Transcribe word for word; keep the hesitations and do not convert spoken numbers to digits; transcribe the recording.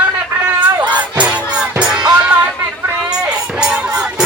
เน็ตเร็ว ออนไลน์ติดฟรี